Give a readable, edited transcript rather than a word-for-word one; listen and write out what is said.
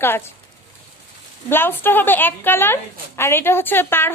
কাজ। ব্লাউজটা হবে এক কালার, আর এটা হচ্ছে পার।